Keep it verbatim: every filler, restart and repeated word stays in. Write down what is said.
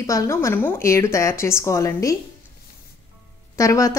దీపాలను మనము ఏడు తయారు చేసుకోవాలండి. తర్వాత.